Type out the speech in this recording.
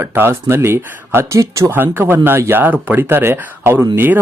ಟಾಸ್ನಲ್ಲಿ ಅತಿ ಹೆಚ್ಚು ಅಂಕವನ್ನ ಯಾರು ಪಡಿತಾರೆ ಅವರು ನೇರ.